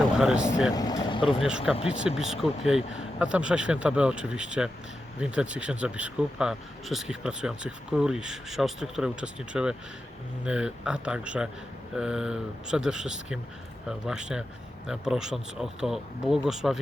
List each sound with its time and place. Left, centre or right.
0.2 s speech: centre
0.7 s speech: centre
1.4 s speech: centre